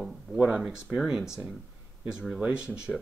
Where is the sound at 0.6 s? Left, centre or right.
Centre.